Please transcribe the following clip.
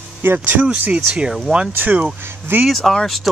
You have two seats here, 1, 2. These are still